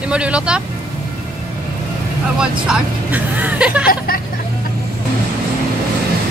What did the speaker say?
Hur mår du, Lotta? Jag var lite stark.